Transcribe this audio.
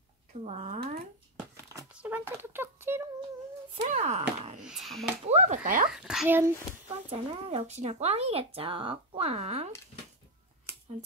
두 번, 세 번째도 쪽지롱. 세 번. 자, 한번 뽑아볼까요? 과연 첫 번째는 역시나 꽝이겠죠. 꽝.